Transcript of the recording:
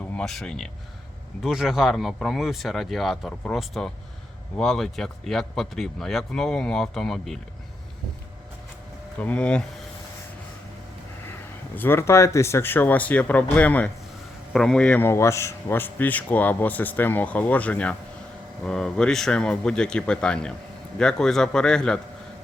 В машині. Дуже гарно промився радіатор, просто валить як потрібно, як в новому автомобілі. Тому звертайтесь, якщо у вас є проблеми, промиємо ваш пічку або систему охолодження, вирішуємо будь-які питання. Дякую за перегляд.